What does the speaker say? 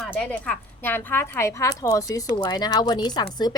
ได้เลยค่ะ งานผ้าไทยผ้าทอสวยๆนะคะ วันนี้สั่งซื้อ